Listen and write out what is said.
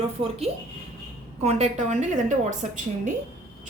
4కి కాంటాక్ట్ అవ్వండి, లేదంటే వాట్సాప్ చేయండి.